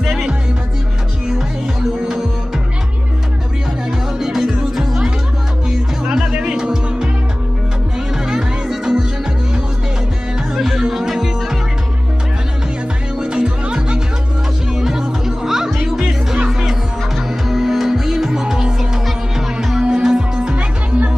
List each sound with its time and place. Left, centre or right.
0.0 s music: centre
4.2 s music: centre
8.3 s music: centre
10.5 s music: centre
13.2 s music: centre